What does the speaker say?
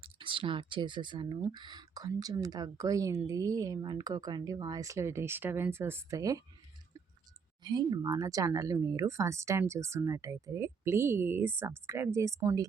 Start చేసేసాను. కొంచెం దగ్గయింది, ఏమనుకోకండి వాయిస్లో డిస్టర్బెన్స్ వస్తే. అండ్ మన ఛానల్ని మీరు ఫస్ట్ టైం చూస్తున్నట్టయితే ప్లీజ్ సబ్స్క్రైబ్ చేసుకోండి.